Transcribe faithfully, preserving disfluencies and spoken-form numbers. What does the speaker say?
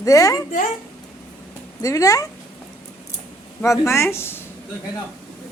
দে। দে। দিবি না বদমাইশ।